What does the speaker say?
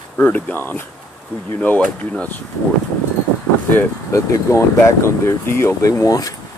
Erdogan, who you know I do not support. But they're going back on their deal. They want